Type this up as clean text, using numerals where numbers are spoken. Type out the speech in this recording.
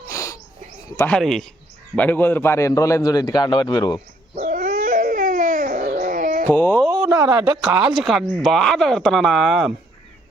పారి బడి కోదురు పారి. ఎన్ని రోజులైంది చూడు ఇంటికాడ ఉండబట్టి మీరు. పోనారా అంటే కాల్చి బాధ పెడుతున్నానా.